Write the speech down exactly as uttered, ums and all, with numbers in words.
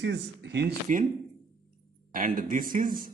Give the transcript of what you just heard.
This is hinge pin and this is